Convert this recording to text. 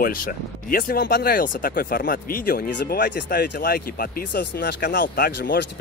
Больше. Если вам понравился такой формат видео, не забывайте ставить лайки, подписываться на наш канал. Также можете